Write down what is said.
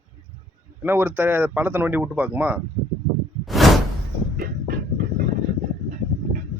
என்ன ஒரு பள்ளத்தை நோண்டி விட்டு பார்க்குமா?